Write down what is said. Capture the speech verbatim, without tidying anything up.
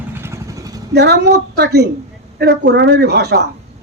যারা মোত্তাকিন, এটা কোরআনের ভাষা।